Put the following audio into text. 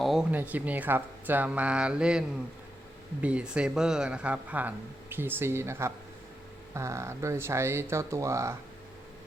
ในคลิปนี้ครับ จะมาเล่น Beat Saber นะครับ ผ่าน PC นะครับ โดยใช้เจ้าตัว